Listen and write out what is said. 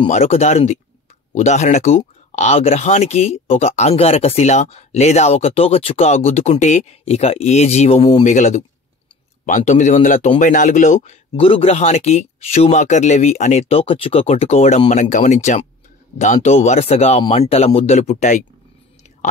మరొక దారుంది. ఉదాహరణకు ఆ గ్రహానికి ఒక అంగారక శిల లేదా ఒక తోకచుక్క గుద్దుకుంటే ఇక ఏ జీవమూ మిగలదు. 1994లో గురుగ్రహానికి షూమాకర్ లెవి అనే తోకచుక్క కొట్టుకోవడం మనం గమనించాం. దాంతో వరుసగా మంటల ముద్దలు పుట్టాయి.